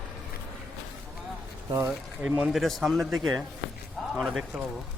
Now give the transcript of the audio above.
তো এই মন্দিরের সামনের দিকে আমরা দেখতে পাবো।